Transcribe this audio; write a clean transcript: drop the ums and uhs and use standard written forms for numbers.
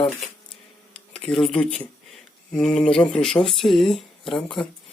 Рамки. Такі роздуті. Ножом пройшовся, і рамка.